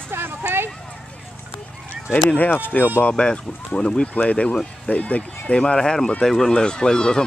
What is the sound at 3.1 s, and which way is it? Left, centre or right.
Speech, centre.